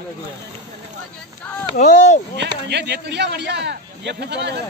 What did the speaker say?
ओ ये दे तो बढ़िया ये।